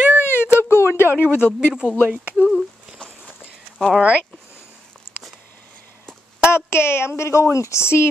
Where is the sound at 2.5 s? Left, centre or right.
Centre.